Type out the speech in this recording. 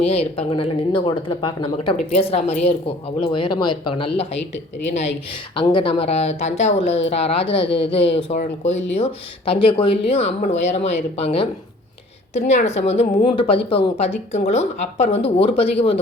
இருப்பாங்க. நல்லா நின்ன கோலத்தில் பார்க்க நம்மக்கிட்ட அப்படி பேசுகிற மாதிரியே இருக்கும். அவ்வளோ உயரமாக இருப்பாங்க. நல்ல ஹைட்டு பெரிய நாயகி. அங்கே நம்ம தஞ்சாவூரில் ராஜராஜ இது சோழன் கோயில்லையும் தஞ்சை கோயில்லையும் அம்மன் உயரமாக இருப்பாங்க. திருஞான சம்பந்தர் வந்து 3 பதிக்கங்களும், அப்பர் வந்து ஒரு பதிகம்.